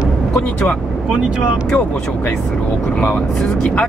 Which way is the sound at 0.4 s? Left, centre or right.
Left.